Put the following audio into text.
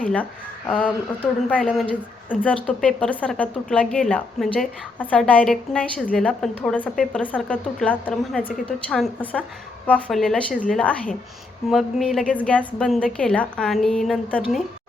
पाहिला. तोडून पाहिलं म्हणजे जर तो पेपरसारखा तुटला गेला, म्हणजे असा डायरेक्ट नाही शिजलेला पण थोडासा पेपरसारखा तुटला तर म्हणायचं की तो छान असा वाफलेला शिजलेला आहे. मग मी लगेच गॅस बंद केला आणि नंतरनी.